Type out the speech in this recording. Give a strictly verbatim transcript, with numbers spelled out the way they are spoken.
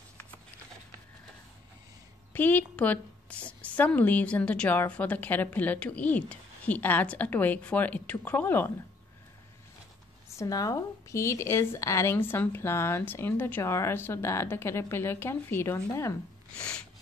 Pete puts some leaves in the jar for the caterpillar to eat. He adds a twig for it to crawl on. So now Pete is adding some plants in the jar so that the caterpillar can feed on them.